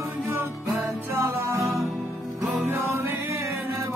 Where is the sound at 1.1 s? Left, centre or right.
Right.